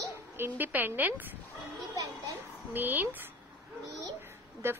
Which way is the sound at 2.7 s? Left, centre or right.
Right.